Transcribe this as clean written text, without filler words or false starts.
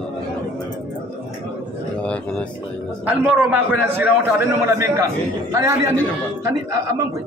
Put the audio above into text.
Ali mooroo maakoyi naŋ siiraŋo to, a be nomo la miŋ kaŋ. Hani, hani, hani, hani, a maŋ koyi.